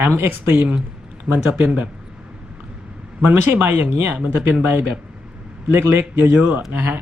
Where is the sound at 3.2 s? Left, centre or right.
Right.